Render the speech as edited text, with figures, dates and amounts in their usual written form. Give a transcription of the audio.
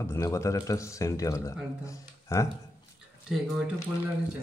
ধনে পাতার একটা সেন্টই আলাদা। হ্যাঁ ঠিক, ওইটা পড়লে।